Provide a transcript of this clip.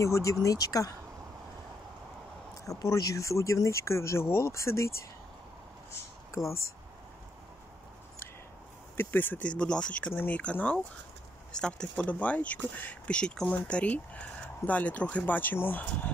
Годівничка. А поруч з годівничкою вже голуб сидить. Клас. Підписуйтесь, будь ласка, на мій канал, ставте вподобаєчку, пишіть коментарі. Далі трохи бачимо.